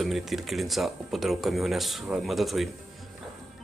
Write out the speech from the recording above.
जमिनीतील किडींचा उपद्रव कमी होण्यास मदत होईल.